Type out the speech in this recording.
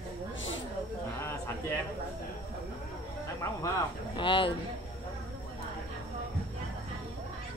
À, sạch cho em. Sáng bóng phải không? Ừ.